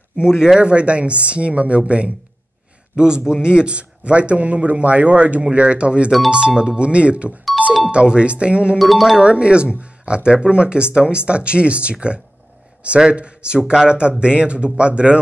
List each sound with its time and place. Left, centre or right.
0.4 s a man's voice: centre
8.7 s speech: centre
9.2 s speech: right